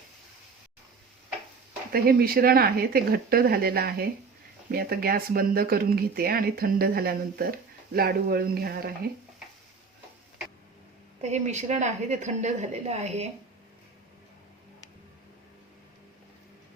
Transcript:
आता हे मिश्रण आहे ते घट्ट झालेलं आहे. मी आता गॅस बंद करून घेते आणि थंड झाल्यानंतर लाडू वळून घेणार आहे. तर हे मिश्रण आहे ते थंड झालेलं आहे.